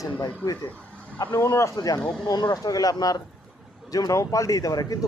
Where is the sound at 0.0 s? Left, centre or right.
Left.